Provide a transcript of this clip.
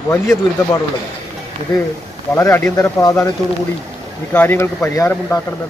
വലിയ ദുരിതമാണുള്ളത്. ഇത് വളരെ അടിയന്തര പ്രാധാന്യത്തോടു കൂടി ഈ കാര്യങ്ങൾക്ക് പരിഹാരമുണ്ടാക്കണമെന്ന്.